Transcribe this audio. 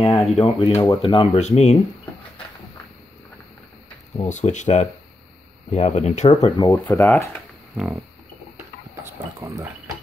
And you don't really know what the numbers mean. We'll switch that. We have an interpret mode for that. Oh, it's back on the.